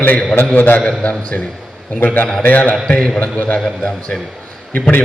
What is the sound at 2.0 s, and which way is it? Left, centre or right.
Speech, left.